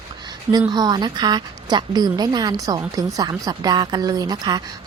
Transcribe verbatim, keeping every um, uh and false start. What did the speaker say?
หนึ่งห่อนะคะ จะดื่มได้นาน สองถึงสาม สัปดาห์กันเลยนะคะ